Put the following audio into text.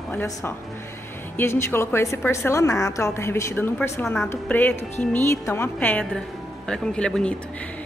Olha só. E a gente colocou esse porcelanato, ela tá revestida num porcelanato preto que imita uma pedra. Olha como que ele é bonito.